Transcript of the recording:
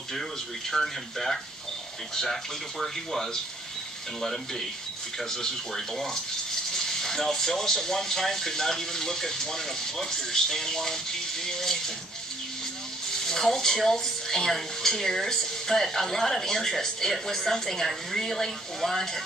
Do is return him back exactly to where he was and let him be, because this is where he belongs. Now, Phyllis at one time could not even look at one in a book or stand one on TV or anything. Cold chills and tears, but a lot of interest. It was something I really wanted.